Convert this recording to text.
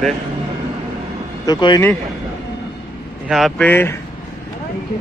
तो कोई नहीं, यहाँ पे।